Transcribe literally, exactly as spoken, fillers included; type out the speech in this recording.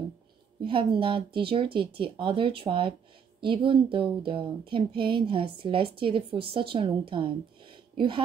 You have not deserted the other tribe, even though the campaign has lasted for such a long time. You have.